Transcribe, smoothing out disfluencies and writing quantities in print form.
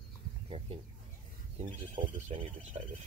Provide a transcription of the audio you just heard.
Here, can you just hold this? I need to tie this.